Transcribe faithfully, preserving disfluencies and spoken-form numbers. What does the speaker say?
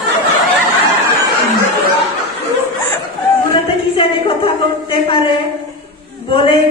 মূলত কি জানি কথা বলতে পারে বলে।